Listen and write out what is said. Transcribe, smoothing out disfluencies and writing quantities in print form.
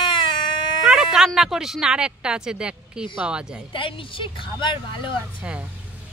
আরে কান্না করিস না, আর একটা আছে, দেখ কি পাওয়া যায়। তাই নিশ্চয়ই খাবার ভালো আছে। হ্যাঁ।